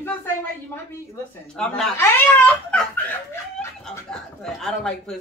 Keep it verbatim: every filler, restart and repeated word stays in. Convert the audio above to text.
You feel the same way? You might be. Listen. I'm not. I'm not. But I don't like pussy.